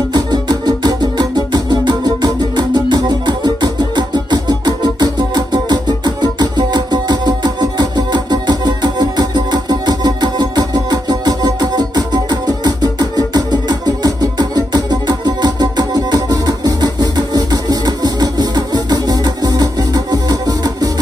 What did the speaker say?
(no speech)